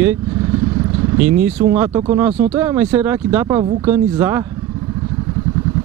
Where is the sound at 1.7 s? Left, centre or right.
Centre.